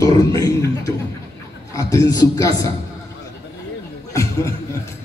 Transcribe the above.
Tormento. Hasta en su casa.